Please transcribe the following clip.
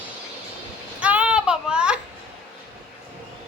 আ বাবা।